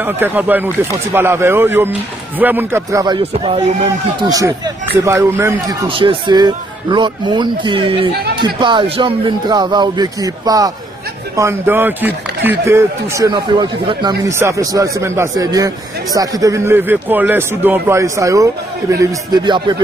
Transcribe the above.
Kèk anplwaye nou te fon ti pale avè yo, yo vrè moun k ap travay yo, se pa yo menm ki touche. Se pa yo menm ki touche, se lòt moun ki pa janm vin travay oubyen ki pa anndan ki te touche nan pewòl ki te fèt nan ministè afè sosyal semèn pase. Ebyen, sa ki te vin leve kòlè sou do anplwaye sa yo, ebyen depi aprè.